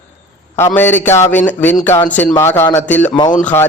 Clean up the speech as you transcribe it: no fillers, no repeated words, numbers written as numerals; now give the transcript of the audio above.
அமெரிக்காவின் விஸ்கான்சின் மாகாணத்தில் மவுண்ட்.